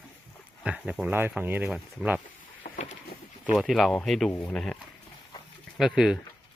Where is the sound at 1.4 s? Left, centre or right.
Right.